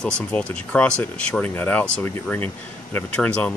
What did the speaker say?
Still some voltage across it, it's shorting that out so we get ringing. And if it turns on